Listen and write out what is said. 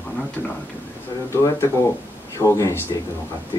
かなっていうのはあるけどね。それをどうやってこう表現していくのかって。